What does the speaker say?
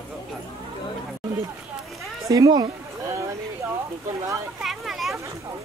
สีม่วง แสงมาแล้ว